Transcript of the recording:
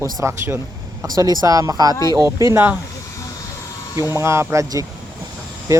Construction. Actually sa Makati open na yung mga project. Pero